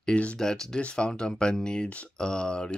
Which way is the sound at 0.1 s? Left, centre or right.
Left.